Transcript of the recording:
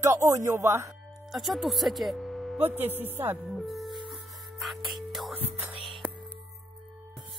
Oňová. A čo tu chcete? Poďte si sadnúť. Taký tu.